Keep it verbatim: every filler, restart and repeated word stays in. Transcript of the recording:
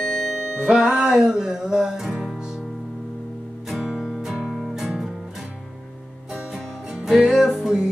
Violet lights. If we